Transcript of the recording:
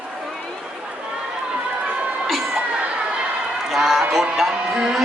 อย่ากดดันเพื่